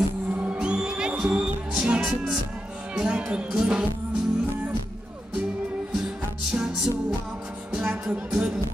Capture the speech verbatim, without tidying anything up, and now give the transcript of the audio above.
I try to talk like a good woman. I try to walk like a good